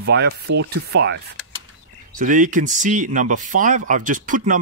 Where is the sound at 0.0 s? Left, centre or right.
Right.